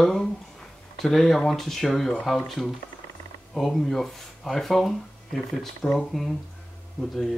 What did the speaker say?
Today I want to show you how to open your iPhone if it's broken with the